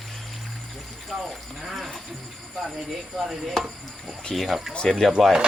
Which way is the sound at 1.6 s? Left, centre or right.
Centre.